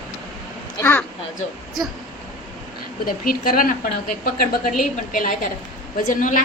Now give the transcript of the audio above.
હા. હા, જો. જો. બધા ફિટ કરવાના, પણ હવે કંઈક પકડ બકડ લઈ, પણ પેલા અત્યારે વજન ન લાગે.